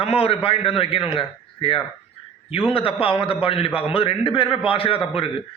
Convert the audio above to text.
நம்ம ஒரு பாயிண்ட் வந்து வைக்கணுங்க, சரியா? இவங்க தப்பா அவங்க தப்பா அப்படின்னு சொல்லி பார்க்கும்போது ரெண்டு பேருமே பார்ஷியலாக தப்பு இருக்குது.